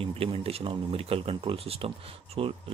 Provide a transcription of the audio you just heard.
Implementation of numerical control system. So